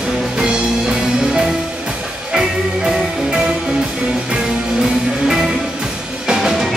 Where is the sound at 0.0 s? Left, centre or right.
Centre.